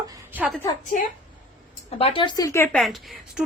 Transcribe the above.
সাথে থাকছে বাটার সিল্কের প্যান্ট।